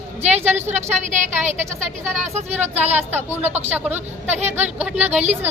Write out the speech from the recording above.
जे जनसुरक्षा विधेयक आहे त्याच्यासाठी जर असाच विरोध झाला असता पूर्ण पक्षाकडून तर हे घटना घडलीच.